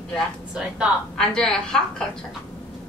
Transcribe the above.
Yeah. That's what I thought. I'm doing a hot culture.